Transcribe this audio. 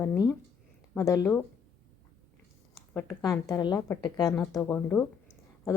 ಬನ್ನಿ. ಮೊದಲು ಪಟ್ಕ ಅಂತಾರಲ್ಲ, ಪಟ್ಕನ ತಗೊಂಡು. ಅದು.